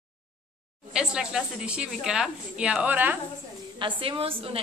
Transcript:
Es la clase de química y ahora hacemos una